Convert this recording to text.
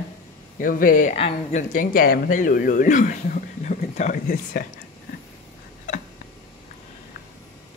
Kiểu về ăn chén chè mà thấy lụi lụi lụi lụi lụi thôi chứ sao.